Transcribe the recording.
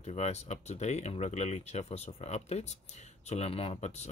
Device up to date and regularly check for software updates. To learn more about this